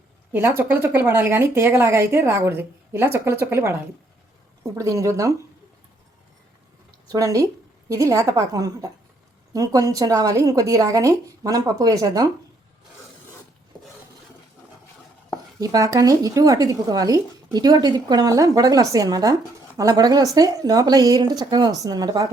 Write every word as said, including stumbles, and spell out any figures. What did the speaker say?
ఇలా చుక్కలు చుక్కలు పడాలి కానీ తీగలాగా అయితే రాకూడదు. ఇలా చుక్కలు చుక్కలు పడాలి. ఇప్పుడు దీన్ని చూద్దాం. చూడండి, ఇది లేత పాకం అనమాట. ఇంకొంచెం రావాలి. ఇంకొద్ది రాగానే మనం పప్పు వేసేద్దాం. ఈ పాకాన్ని ఇటు అటు తిప్పుకోవాలి. ఇటు అటు తిప్పుకోవడం వల్ల బుడగలు వస్తాయి అన్నమాట. అలా బుడగలు వస్తే లోపల ఏరుంటే చక్కగా వస్తుంది అనమాట పాకం.